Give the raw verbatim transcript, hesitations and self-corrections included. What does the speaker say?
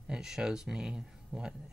It shows me what